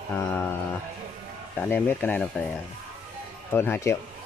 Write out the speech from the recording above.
Giá niêm yết cái này là phải hơn 2 triệu.